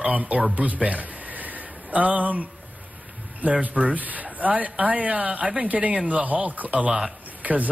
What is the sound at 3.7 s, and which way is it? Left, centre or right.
Speech, right.